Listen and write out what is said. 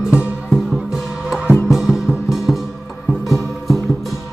(no speech)